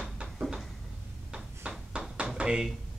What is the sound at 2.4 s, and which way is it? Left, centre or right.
Speech, centre.